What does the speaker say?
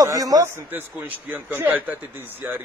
Sunteți conștient că în calitate de ziarist.